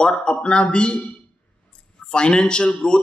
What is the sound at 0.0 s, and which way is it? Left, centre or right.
Speech, left.